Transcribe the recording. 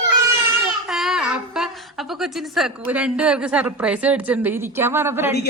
അപ്പൊ കൊച്ചിന് രണ്ടുപേർക്ക് സർപ്രൈസ് മേടിച്ചിട്ടുണ്ട്. ഇരിക്കാൻ പറഞ്ഞപ്പോ.